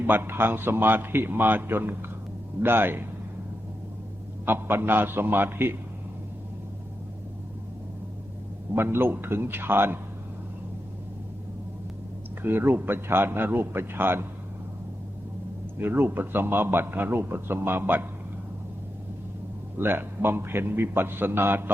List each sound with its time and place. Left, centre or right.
0.1 s a man's voice: right
4.4 s a man's voice: right
8.7 s a man's voice: right
12.4 s a man's voice: right
15.8 s a man's voice: right
19.8 s a man's voice: right